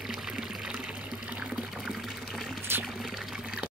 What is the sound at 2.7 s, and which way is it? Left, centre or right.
Pour, right.